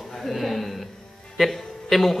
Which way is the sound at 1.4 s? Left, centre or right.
Centre.